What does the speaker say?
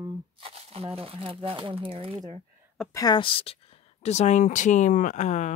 And I don't have that one here either. A past design team.